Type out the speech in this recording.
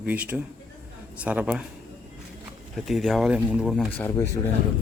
Beast సరబ. ప్రతి దేవాలయం ముందు కూడా మనకు సర్వేశ్వరుడు అనేది.